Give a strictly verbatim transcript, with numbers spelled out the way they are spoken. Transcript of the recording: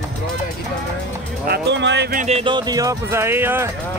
A turma aí, vendedor de óculos aí, ó.